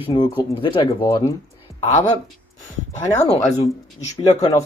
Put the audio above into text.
Nur Gruppendritter geworden. Aber, keine Ahnung, also die Spieler können auf